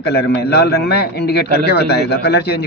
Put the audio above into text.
Colour में, लाल रंग में इंडिकेट करके बताएगा, कलर चेंज।